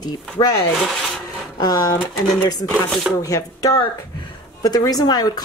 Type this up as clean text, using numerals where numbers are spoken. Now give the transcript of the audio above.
Deep red. And then there's some patches where we have dark. But the reason why I would